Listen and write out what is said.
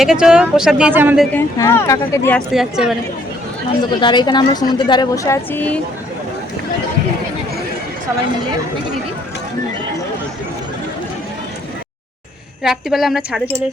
দেখেছো, প্রসাদ দিয়েছে আমাদেরকে। হ্যাঁ, কাকাকে দিয়ে আসতে যাচ্ছে এবারে বন্ধ করে। আর এখানে আমরা সমুদ্রের ধারে বসে আছি সবাই মিলে, নাকি দিদি? রাত্রিবেলা আমরা ছাদে চলে।